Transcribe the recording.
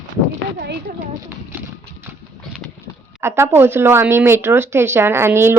आता पोहोचलो आम्ही मेट्रो स्टेशन आणि.